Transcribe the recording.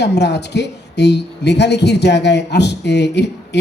আমরা আজকে এই লেখালেখির জায়গায়।